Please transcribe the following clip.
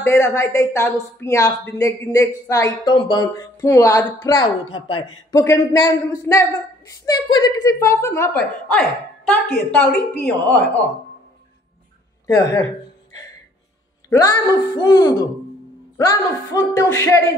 Vai deitar nos pinhaços de nego sair tombando pra um lado e pra outro, rapaz. Porque isso não é coisa que se faça não, rapaz. Olha, tá aqui, tá limpinho, ó, ó. Lá no fundo tem um cheirinho.